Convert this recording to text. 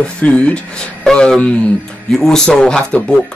Food. You also have to book.